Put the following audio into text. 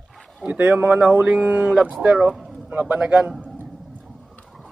Ito yung mga nahuling lobster, oh, mga banagan.